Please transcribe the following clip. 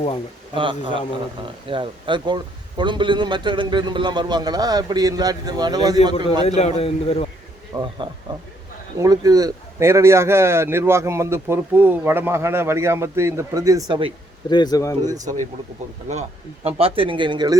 போவாங்க. அரிசி சாமான். யார் அது கொழும்பிலிருந்து மற்ற இடங்களிலிருந்தும் எல்லாம் வருவாங்களா? இப்படி இல்லாட்டி வடவாசி மக்கள் பொறுத்தவரை எல்லா இருந்து வருவாங்க. ஆஹா. உங்களுக்கு நேரடியாக நிர்வாகம் வந்து பொறுப்பு வடமாகாண வலிகாமத்து இந்த பிரதேச சபை. பிரதேச பிரதேச சபை முழுக்க பொறுப்பு அல்லவா? நான் பார்த்தேன், நீங்கள் எழுதி.